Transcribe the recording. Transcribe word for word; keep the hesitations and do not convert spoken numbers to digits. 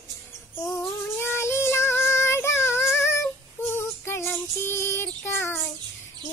ഊഞ്ഞാലിലാടാൻ പൂക്കളം തീർക്കാൻ.